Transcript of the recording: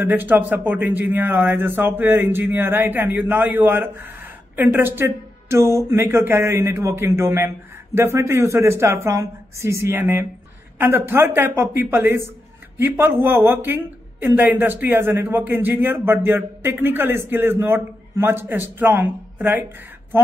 Desktop support engineer or as a software engineer, right? And you are interested to make your career in networking domain. Definitely you should start from CCNA. And the third type of people is people who are working in the industry as a network engineer, but their technical skill is not much strong, right?